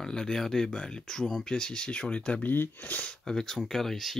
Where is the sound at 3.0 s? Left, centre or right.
Centre.